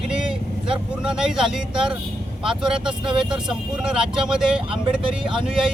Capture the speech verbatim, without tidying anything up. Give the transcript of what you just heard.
मागणी जर पूर्ण नाही झाली तर पाचोऱ्यातच नव्हे तर संपूर्ण राज्यामध्ये आंबेडकरी अनुयायी.